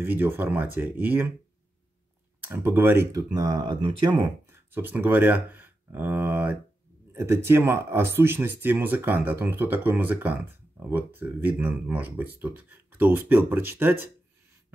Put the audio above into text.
Видеоформате и поговорить тут на одну тему. Собственно говоря, это тема о сущности музыканта, о том, кто такой музыкант. Вот видно, может быть, тут кто успел прочитать.